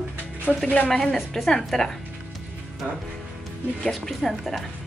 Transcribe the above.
Får inte glömma hennes presenter där. Ja. Mickas presenter där.